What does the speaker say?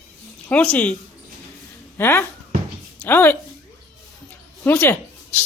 હું સી? હે, ઓય, શું છે?